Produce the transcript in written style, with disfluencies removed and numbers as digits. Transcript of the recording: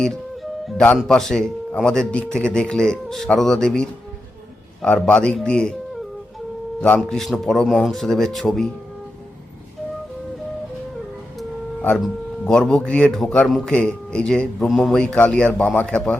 ডান পাশে আমাদের দিক থেকে দেখলে সারদা দেবীর, আর বাদিক দিয়ে রামকৃষ্ণ পরমহংসদেবের ছবি। আর গর্ভগৃহে ঢোকার মুখে এই যে ব্রহ্মময়ী কালী আর বামাখ্যাপা।